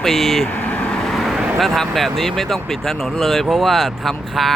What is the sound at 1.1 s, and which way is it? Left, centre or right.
Vehicle, centre.